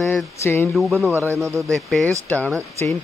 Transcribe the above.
Chain lube എന്ന് പറയുന്നത് പേസ്റ്റാണ്. Chain.